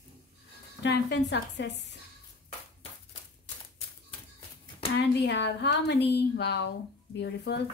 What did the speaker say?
Triumph and success. And we have harmony. Wow, beautiful.